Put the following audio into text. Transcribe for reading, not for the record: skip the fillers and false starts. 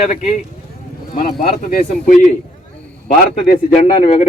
మీదకి మన భారతదేశం పోయి భారతదేశ జెండాను.